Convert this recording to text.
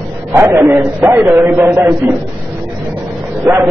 Haka ne, bai da wani bambanci. Wato.